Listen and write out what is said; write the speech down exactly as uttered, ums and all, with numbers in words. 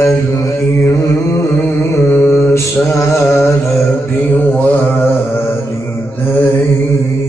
الإنسان بوالديه.